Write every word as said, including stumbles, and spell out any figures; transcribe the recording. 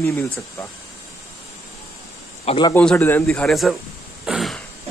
नहीं मिल सकता। अगला कौन सा डिजाइन दिखा रहे हैं सर?